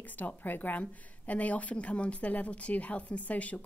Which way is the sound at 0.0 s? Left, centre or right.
Left.